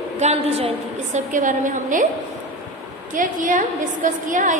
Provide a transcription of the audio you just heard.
गांधी जयंती, इस सब के बारे में हमने क्या किया, डिस्कस किया।